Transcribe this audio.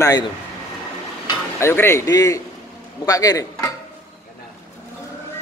Nah itu. Ayo Kri, dibuka kiri.